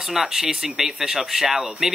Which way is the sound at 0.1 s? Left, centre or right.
Centre.